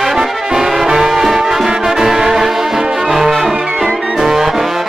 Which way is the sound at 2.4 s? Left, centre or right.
Centre.